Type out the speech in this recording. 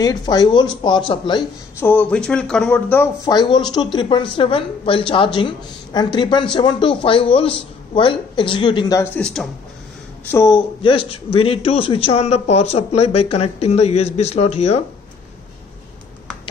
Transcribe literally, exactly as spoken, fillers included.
Need five volts power supply, so which will convert the five volts to three point seven while charging and three point seven to five volts while executing the system. So just we need to switch on the power supply by connecting the U S B slot here.